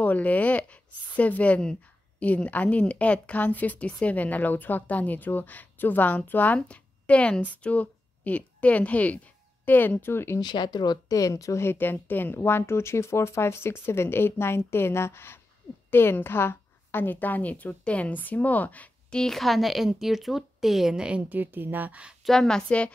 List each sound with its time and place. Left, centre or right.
0.0 s a woman's voice: left
10.4 s speech: left
11.1 s a woman's voice: left
19.1 s speech: centre
21.3 s speech: right
22.2 s a woman's voice: centre